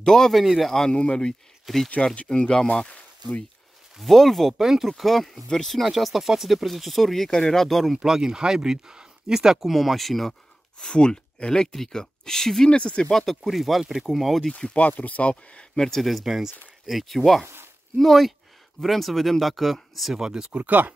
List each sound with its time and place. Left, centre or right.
0.0 s speech: centre
0.4 s speech: centre
0.7 s speech: centre
4.0 s speech: centre
8.0 s speech: centre
10.8 s speech: centre
13.1 s speech: centre
14.6 s speech: left; by 20.2 s centre
20.2 s speech: centre
20.6 s speech: right